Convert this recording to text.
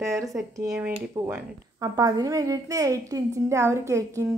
Tyre set ചെയ്യാൻ വേണ്ടി പോവാണ്. അപ്പോൾ അതിന് വേണ്ടിയിട്ട് 8 ഇഞ്ചിന്റെ ആ ഒരു കേക്കിന്റെ.